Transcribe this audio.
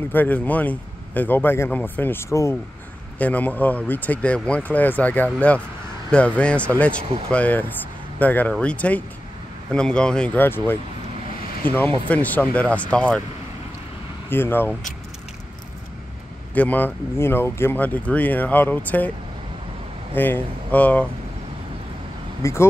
Pay this money and go back and I'm gonna finish school, and I'm gonna retake that one class I got left, the advanced electrical class that I gotta retake, and I'm gonna go ahead and graduate. You know, I'm gonna finish something that I started. You know, get my degree in auto tech and be cool.